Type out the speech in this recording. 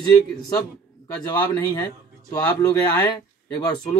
सब का जवाब नहीं है। तो आप लोग आए एक बार सोलू।